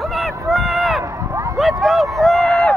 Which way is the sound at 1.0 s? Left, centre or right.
Right.